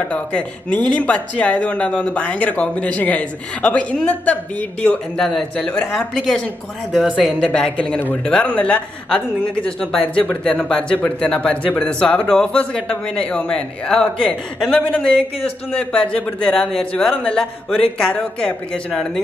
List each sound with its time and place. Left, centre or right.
0.1 s speech: centre